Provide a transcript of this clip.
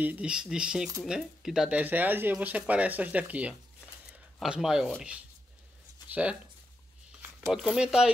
De 5, né? Que dá R$ 10. E eu vou separar essas daqui, ó. As maiores. Certo? Pode comentar aí.